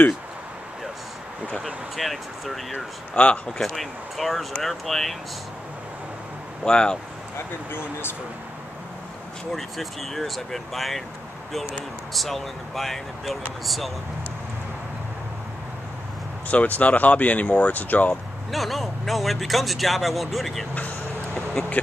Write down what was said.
Yes. Okay. I've been a mechanic for 30 years. Ah, okay. Between cars and airplanes. Wow. I've been doing this for 40, 50 years. I've been buying, building, and selling, and buying and building and selling. So it's not a hobby anymore, it's a job. No, no, no. When it becomes a job, I won't do it again. Okay.